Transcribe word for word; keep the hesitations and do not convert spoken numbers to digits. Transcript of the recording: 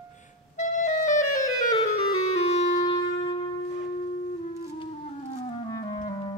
(no speech)